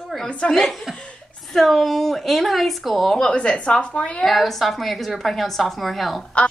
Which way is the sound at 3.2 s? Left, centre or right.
Left.